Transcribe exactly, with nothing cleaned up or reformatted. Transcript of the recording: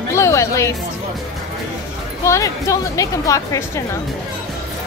Blue, at least. Well, I don't, don't make them block Christian, though.